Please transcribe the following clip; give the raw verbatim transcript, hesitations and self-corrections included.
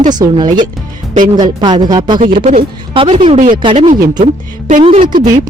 இந்த சூழ்நிலையில் பெண்கள் பாதுகாப்பாக இருப்பது அவர்களுடைய கடமை என்றும் பெண்களுக்கு விழிப்புணர்வு.